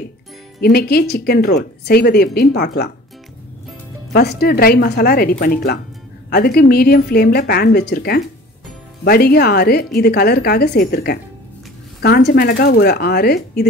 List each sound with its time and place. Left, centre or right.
0.6 s speech: left
4.1 s speech: left